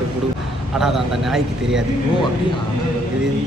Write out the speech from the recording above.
கொடு. ஆனால் அது அந்த நாய்க்கு தெரியாது. ஓ அப்படியா? இது.